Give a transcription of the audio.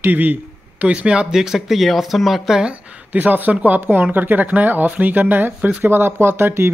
TV. तो इसमें आप देख सकते हैं ये ऑप्शन मांगता है, तो इस ऑप्शन को आपको ऑन करके रखना है, ऑफ नहीं करना है। फिर इसके बाद आपको आता है टीवी।